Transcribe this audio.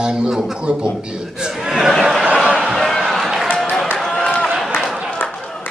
Little crippled kids.